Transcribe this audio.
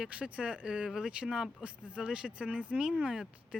Якщо ця величина залишиться незмінною, то те